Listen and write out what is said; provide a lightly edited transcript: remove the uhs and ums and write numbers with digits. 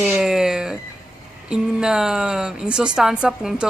In sostanza, appunto,